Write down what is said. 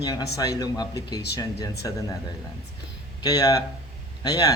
Asylum application dyan sa the Netherlands. Kaya, ayan.